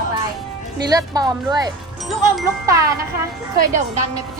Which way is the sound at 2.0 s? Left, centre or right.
Centre.